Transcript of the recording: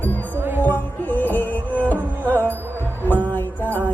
สวงพี่ หมายใจ